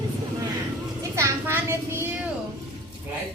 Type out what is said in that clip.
13,000 เอฟิว